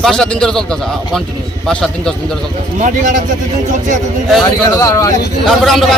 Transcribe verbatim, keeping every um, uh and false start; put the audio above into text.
পাঁচ সাত দিন ধরে চলতেছে কন্টিনিউ, পাঁচ সাত দিন দশ দিন ধরে চলতেছে। মাটি কাটার যতদিন চলছে এতদিন। তারপরে আমরা।